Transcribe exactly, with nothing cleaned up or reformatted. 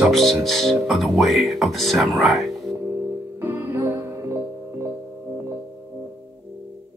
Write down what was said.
Substance of the way of the samurai.